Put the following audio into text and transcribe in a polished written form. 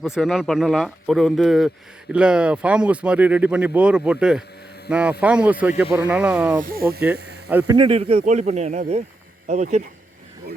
வேணாலும் பண்ணலாம். ஒரு வந்து இல்லை ஃபார்ம் ஹவுஸ் மாதிரி ரெடி பண்ணி போர் போட்டு நான் ஃபார்ம் ஹவுஸ் வைக்க போகிறனாலும் ஓகே. அது பின்னாடி இருக்கிறது கோழி பண்ணை என்ன அது? அது வைக்க.